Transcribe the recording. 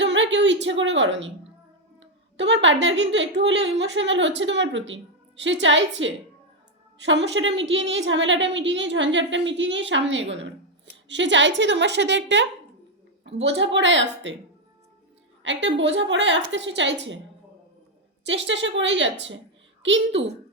তোমরা কেউ ইচ্ছে করে করনি। তোমার পার্টনার কিন্তু একটু হলেও ইমোশনাল হচ্ছে তোমার প্রতি। সে চাইছে সমস্যাটা মিটিয়ে নিয়ে, ঝামেলাটা মিটিয়ে নিয়ে, ঝঞ্ঝাটটা মিটিয়ে নিয়ে সামনে এগোনোর। সে চাইছে তোমার সাথে একটা বোঝাপড়ায় আসতে, একটা বোঝাপড়ায় আসতে সে চাইছে, চেষ্টা সে করেই যাচ্ছে, কিন্তু।